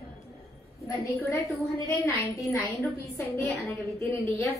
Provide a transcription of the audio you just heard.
ఇవన్నీ కూడా 299 రూపీస్ అండి. అలాగే with in India.